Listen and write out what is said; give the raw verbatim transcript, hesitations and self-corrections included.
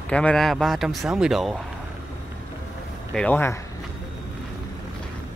Camera ba trăm sáu mươi độ đầy đủ ha.